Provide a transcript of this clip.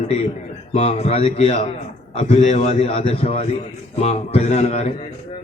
మా రాజకీయ అభ్యుదయవాది, ఆదర్శవాది మా పెదనాన్నగారే.